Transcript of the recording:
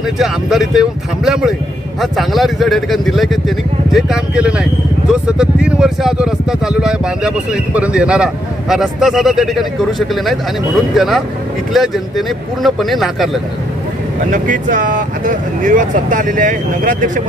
जे आमदार इथे येऊन थांबल्यामुळे हा चांगला रिझल्ट या ठिकाणी दिलाय की त्यांनी जे काम केलं नाही, जो सतत 3 वर्ष हा जो रस्ता चाललेला आहे बांद्यापासून इथपर्यंत येणारा हा रस्ता साधा त्या ठिकाणी करू शकले नाहीत आणि म्हणून त्यांना इथल्या जनतेने पूर्णपणे नाकारलेला आहे. नक्कीच आता निर्वाध सत्ता आलेली आहे, नगराध्यक्ष.